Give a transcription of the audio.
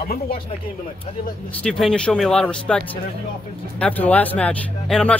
I remember watching that game and like, Steve Pena showed me a lot of respect after the last match, and I'm not